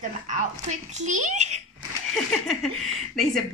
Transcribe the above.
Them out quickly. There's a